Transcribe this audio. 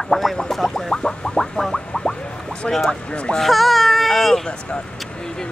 We're able to talk to Paul. Scott. Hi! Oh, that's Scott.